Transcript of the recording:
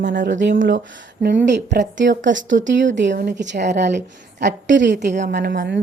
మన హృదయంలో నుండి ప్రతి ఒక్క స్తుతియు దేవునికి చేరాలి. అట్టి రీతిగా మనం.